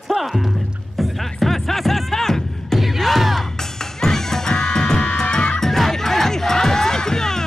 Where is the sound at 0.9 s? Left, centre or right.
Centre.